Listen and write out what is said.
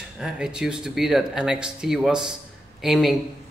It used to be that NXT was aiming